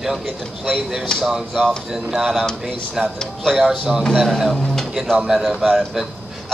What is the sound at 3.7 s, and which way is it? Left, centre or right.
Speech, right.